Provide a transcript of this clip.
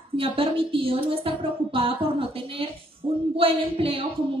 Me ha permitido no estar preocupada por no tener un buen empleo como